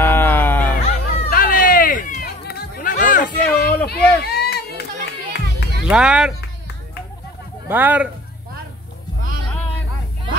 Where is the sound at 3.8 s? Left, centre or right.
Left.